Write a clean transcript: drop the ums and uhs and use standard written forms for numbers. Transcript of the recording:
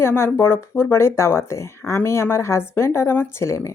আমার বড় ফুপুর বাড়ির দাওয়াতে, আমি, আমার হাজব্যান্ড আর আমার ছেলে মেয়ে।